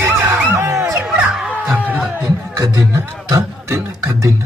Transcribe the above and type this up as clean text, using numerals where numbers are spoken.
Kadina, kadina, kadina.